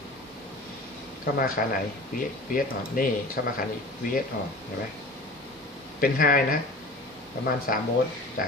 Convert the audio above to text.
เข้ามาขาไหน VS on นี่เข้ามาขานี้ VS on เห็นไหมเป็น high นะ ประมาณ 3 โวลต์จาก